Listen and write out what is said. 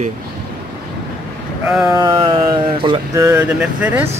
De Mercedes.